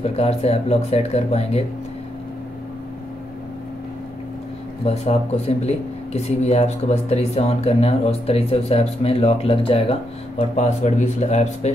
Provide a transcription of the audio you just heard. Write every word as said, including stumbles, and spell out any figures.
प्रकार से app lock set कर पाएंगे। बस आपको सिंपली किसी भी ऐप्स को बस तरीके से ऑन करना है और उस तरीके से उस ऐप्स में लॉक लग जाएगा और पासवर्ड भी उस ऐप्स पे।